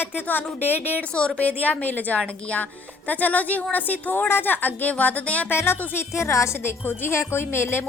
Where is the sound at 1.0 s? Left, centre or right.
Centre.